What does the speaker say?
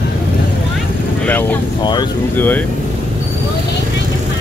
Leo ống khói xuống dưới.